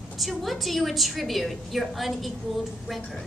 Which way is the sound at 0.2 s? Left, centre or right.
Centre.